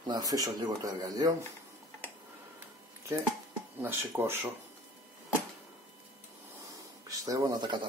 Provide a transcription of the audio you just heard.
Να αφήσω λίγο το εργαλείο και να σηκώσω. Πιστεύω να τα καταφέρω.